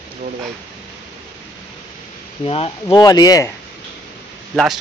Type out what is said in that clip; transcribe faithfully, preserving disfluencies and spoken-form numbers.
Road bike. यहाँ वो वाली है लास्ट।